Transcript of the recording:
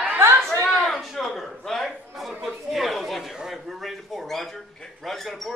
Brown sugar. Brown sugar, right? I'm going to put 4 of those in there. All right, we're ready to pour. Roger? Okay. Roger's going to pour.